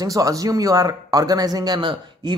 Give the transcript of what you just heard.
So assume you are organizing an